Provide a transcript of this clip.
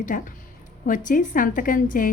వచ్చి సంతకం.